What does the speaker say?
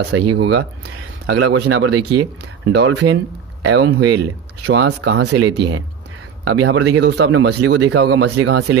सही होगा। अगला क्वेश्चन यहाँ पर देखिए, डॉल्फिन एवं व्हेल श्वास कहाँ से लेती हैं? अब यहाँ पर देखिए दोस्तों, आपने मछली को देखा होगा, मछली कहाँ से